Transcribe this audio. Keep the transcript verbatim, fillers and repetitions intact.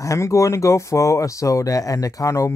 I'm going to go for a soda and the Kano.